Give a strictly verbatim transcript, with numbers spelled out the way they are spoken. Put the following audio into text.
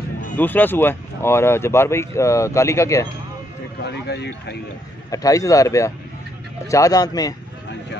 दूसरा सुआ है। और जब्बार भाई, काली का क्या है? काली का ये अट्ठाईस अट्ठाईस हज़ार रुपया। चार दांत में है।